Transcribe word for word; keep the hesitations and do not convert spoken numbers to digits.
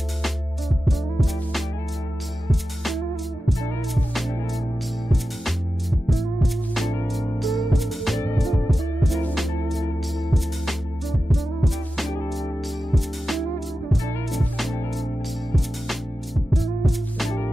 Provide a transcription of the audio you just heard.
(no speech)